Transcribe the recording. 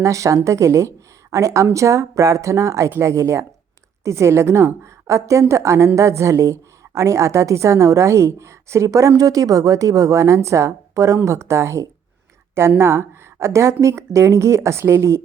शांत केले आणि आमच्या प्रार्थना ऐकल्या गेल्या. तिचे लग्न अत्यंत आनंदात झाले आणि आता तिचा नवराही श्री परमज्योती भगवती भगवानांचा परमभक्त आहे. त्यांना आध्यात्मिक देणगी असलेली.